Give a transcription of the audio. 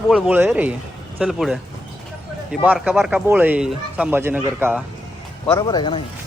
बोळ बोळ आहे रे. चल पुढे. ही बारका बारका बोळ आहे संभाजीनगर का, बरोबर आहे का नाही?